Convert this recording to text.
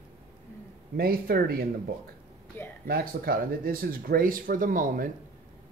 May 30 in the book. Yeah. Max Lucado. This is Grace for the Moment.